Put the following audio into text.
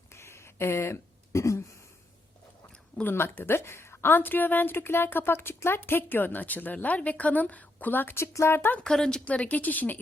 Bulunmaktadır. Atrioventriküler kapakçıklar tek yönlü açılırlar ve kanın kulakçıklardan karıncıklara geçişine